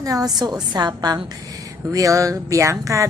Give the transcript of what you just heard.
So usapang Will Bianca.